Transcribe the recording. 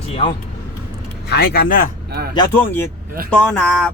เสียว หายกันเด้ออย่าท่วงอีกต่อหน้า